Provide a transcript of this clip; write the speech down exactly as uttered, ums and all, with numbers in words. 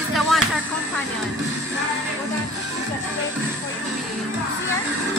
Sister wants her companion. Hold on, sister, she waiting for you. Here.